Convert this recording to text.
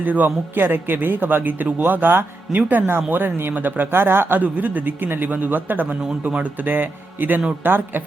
ಮುಖ್ಯ ರೆಕ್ಕೆ ವೇಗವಾಗಿ ತಿರುಗುವಾಗ ನ್ಯೂಟನ್ನ ಮೂರನೇ ನಿಯಮದ ಪ್ರಕಾರ ಅದು ವಿರುದ್ಧ ದಿಕ್ಕಿನಲ್ಲಿ ಒಂದು ಒತ್ತಡವನ್ನು ಉಂಟುಮಾಡುತ್ತದೆ. ಇದನ್ನು ಟಾರ್ಕ್.